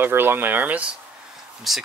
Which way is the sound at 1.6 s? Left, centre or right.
Centre.